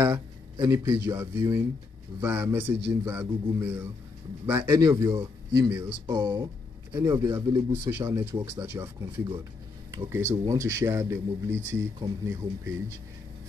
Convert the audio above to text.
Any page you are viewing, via messaging, via Google Mail, by any of your emails or any of the available social networks that you have configured. Okay, so we want to share the Mobility Company homepage.